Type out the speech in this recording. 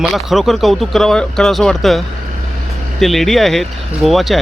मला खरोखर कौतुक करावंसं वाटतं. ते लेडी आहेत, गोवाच्या.